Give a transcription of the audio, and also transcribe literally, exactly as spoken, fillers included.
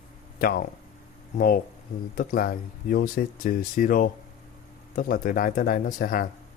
Chọn một tức là Yosetsu Shiro, tức là từ đây tới đây nó sẽ hàn.